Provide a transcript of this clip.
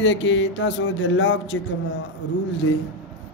کې تاسو د log چې کوم rule دی.